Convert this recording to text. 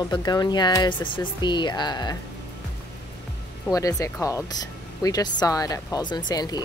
Begonias. This is the, what is it called? We just saw it at Paul's and Sandy.